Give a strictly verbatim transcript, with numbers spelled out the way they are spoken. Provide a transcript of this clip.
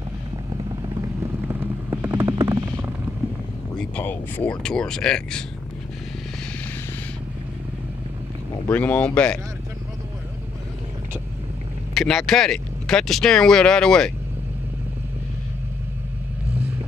Repo Ford Taurus X. Come on, bring them on back. Now cut it. Cut the steering wheel the other way.